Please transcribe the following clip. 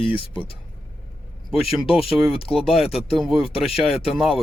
Іспит. Бо чим довше ви відкладаєте, тим ви втрачаєте навики.